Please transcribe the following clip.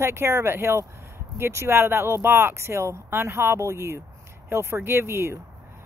Take care of it. He'll get you out of that little box. He'll unhobble you. He'll forgive you.